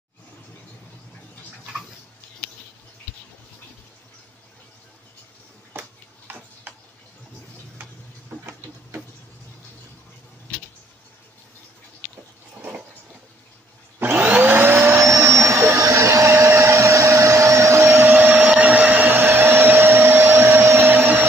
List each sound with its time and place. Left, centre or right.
5.7 s a sound: right
13.9 s vacuum cleaner: right
15.0 s vacuum cleaner: right
18.0 s vacuum cleaner: right